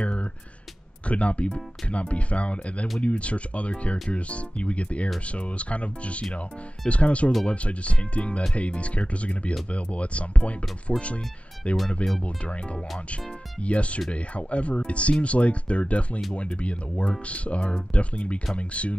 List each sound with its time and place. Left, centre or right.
0.0 s a sound: left
1.0 s speech: left
13.6 s speech: left